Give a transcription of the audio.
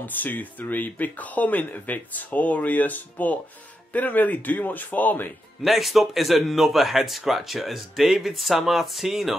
2-3, becoming victorious, but didn't really do much for me. Next up is another head scratcher as David Sammartino